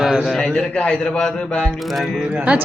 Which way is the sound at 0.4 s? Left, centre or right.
Centre.